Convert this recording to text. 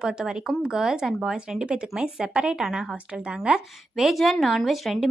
பொறுத்த வரைக்கும் girls and boys ரெண்டு பேத்துக்குமே செப்பரேட்டான ஹாஸ்டல் தாங்க. Veg and non veg ரெண்டு.